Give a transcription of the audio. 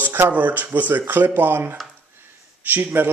Covered with a clip-on sheet metal.